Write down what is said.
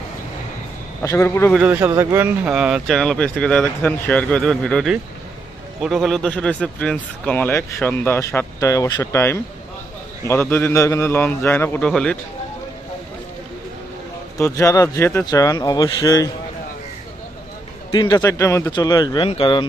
আশা করি পুরো ভিডিওর সাথে থাকবেন। চ্যানেল পেজ থেকে যারা দেখতেছেন শেয়ার করে দেবেন ভিডিওটি। পটুয়াখালীর উদ্দেশ্যে রয়েছে প্রিন্স কমাল 1, সন্ধ্যা 7টায় অবশ্য টাইম। গত 2 দিন ধরে কিন্তু লঞ্চ যায় না পটুয়াখালীর। তো যারা যেতে চান অবশ্যই 3টা 4টার মধ্যে চলে আসবেন, কারণ